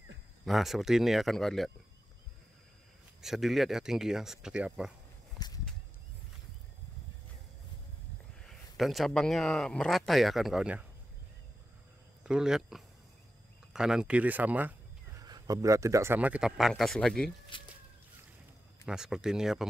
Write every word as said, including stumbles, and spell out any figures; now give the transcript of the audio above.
Nah, seperti ini ya kan kawan lihat. Bisa dilihat ya tinggi ya seperti apa. Dan cabangnya merata ya kan kawan ya. Tuh lihat, kanan kiri sama. Apabila tidak sama kita pangkas lagi. Nah, seperti ini ya.